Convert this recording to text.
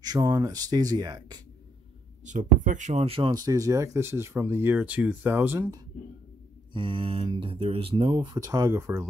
Shawn Stasiak. So Perfection Shawn Stasiak, this is from the year 2000, and there is no photographer